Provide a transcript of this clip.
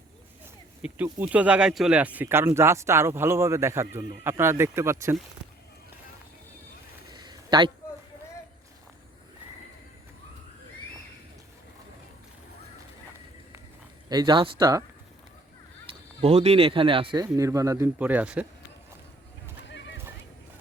একটু উঁচু জায়গায় চলে আসছি, কারণ জাহাজটা আরও ভালোভাবে দেখার জন্য। আপনারা দেখতে পাচ্ছেন টাইট এই জাহাজটা বহুদিন এখানে আছে, নির্মাণাধীন পড়ে আছে।